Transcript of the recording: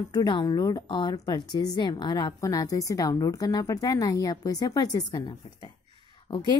To download or purchase them, और आपको ना तो इसे डाउनलोड करना पड़ता है ना ही आपको इसे परचेज करना पड़ता है। ओके।